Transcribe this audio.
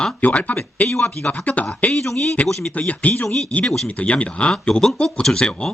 요 알파벳 A와 B가 바뀌었다. A종이 150m 이하, B종이 250m 이하입니다. 요 부분 꼭 고쳐주세요.